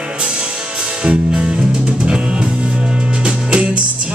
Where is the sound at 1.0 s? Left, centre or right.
Right.